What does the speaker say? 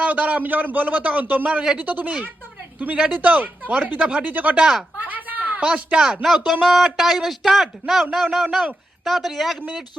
দাঁড়াও, আমি যখন বলবো তখন। তোমার রেডি তো? তুমি রেডি তো? অর্পিতা ফাটিয়েছে কটা? পাঁচটা। নাও, তোমার টাইম স্টার্ট। নাও নাও নাও নাও, তাড়াতাড়ি, 1 মিনিট।